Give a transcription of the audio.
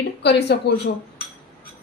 કરી શકો છો.